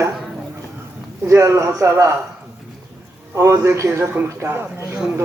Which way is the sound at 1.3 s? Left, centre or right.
Right.